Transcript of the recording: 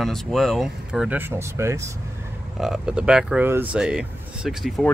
As well for additional space. But the back row is a 60-40.